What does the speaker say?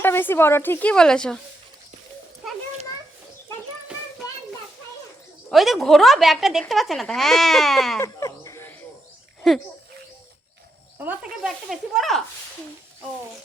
বেশি বড়, ঠিকই বলেছো। ওই যে ঘোরো, ব্যাগটা দেখতে পাচ্ছে না তো। হ্যাঁ, তোমার থেকে ব্যাগটা বেশি বড়। ও।